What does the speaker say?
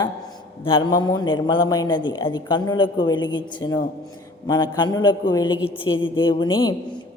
ధర్మము నిర్మలమైనది, అది కన్నులకు వెలిగించును. మన కన్నులకు వెలిగిచ్చేది దేవుని.